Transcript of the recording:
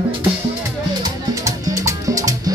(no speech)